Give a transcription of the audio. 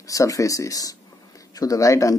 surfaces. So the right answer.